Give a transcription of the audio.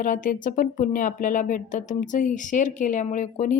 त्याचं पण पुण्य आपल्याला भेटतं. तुमचंही शेअर केल्यामुळे कोणी.